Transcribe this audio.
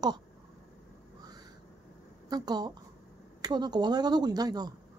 か。なんか、今日はなんか話題が特にないな。